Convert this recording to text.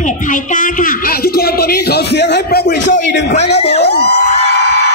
เพจไทก้าค่ะ อ่ะทุกคนตอนนี้ขอเสียงให้แป๊บบุรีโชคอีกหนึ่งครั้งครับผม